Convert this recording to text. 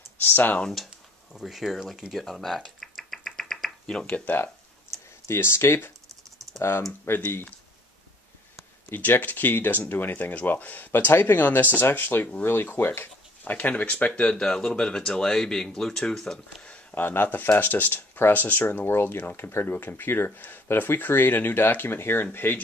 Sound over here like you get on a Mac. You don't get that. The escape, or the eject key doesn't do anything as well. But typing on this is actually really quick. I kind of expected a little bit of a delay being Bluetooth and not the fastest processor in the world, you know, compared to a computer. But if we create a new document here in Pages,